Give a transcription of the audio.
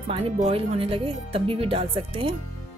पानी बॉईल होने लगे तभी भी डाल सकते हैं।